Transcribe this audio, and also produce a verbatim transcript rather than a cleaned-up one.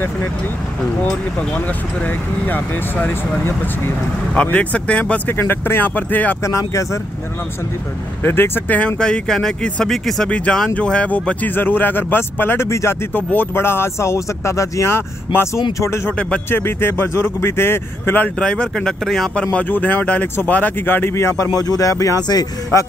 Definitely. और ये भगवान का शुक्र है कि यहाँ पे सारी सवारियाँ बच गई हैं। आप देख सकते हैं बस के कंडक्टर यहाँ पर थे। आपका नाम क्या है सर? मेरा नाम संदीप है। ये देख सकते हैं उनका ये कहना है कि सभी की सभी जान जो है वो बची जरूर है। अगर बस पलट भी जाती तो बहुत बड़ा हादसा हो सकता था। जी हाँ, मासूम छोटे छोटे बच्चे भी थे, बुजुर्ग भी थे। फिलहाल ड्राइवर कंडक्टर यहाँ पर मौजूद हैं और डायल एक सौ बारह की गाड़ी भी यहाँ पर मौजूद है। अब यहाँ से।